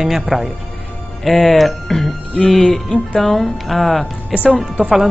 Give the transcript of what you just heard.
Minha praia. E então, esse eu estou falando.